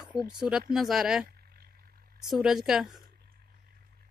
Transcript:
खूबसूरत नज़ारा है सूरज का।